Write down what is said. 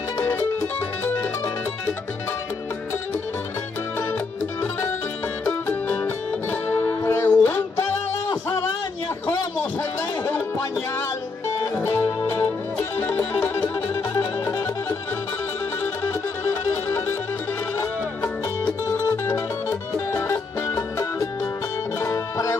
Pregúntale a las arañas cómo se teje un pañal.